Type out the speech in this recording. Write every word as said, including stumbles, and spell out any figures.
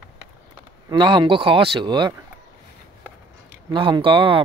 Nó không có khó sửa, nó không có.